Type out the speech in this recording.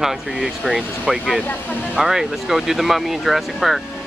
Kong 3D experience is quite good. All right, let's go do the Mummy in Jurassic Park.